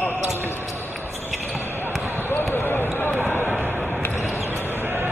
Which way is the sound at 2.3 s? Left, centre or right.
Left.